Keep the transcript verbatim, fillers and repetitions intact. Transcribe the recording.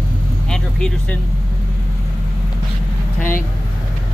Andrew Peterson tank.